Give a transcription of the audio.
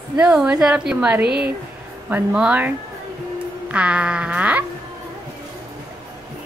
No, masarap yung Marie. One more. Ah.